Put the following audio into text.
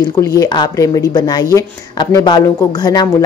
बिल्कुल ये आप रेमेडी बनाइए, अपने बालों को घना।